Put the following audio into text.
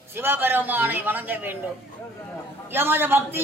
சிவபெருமானை வணங்க வேண்டும். எமது பக்தி.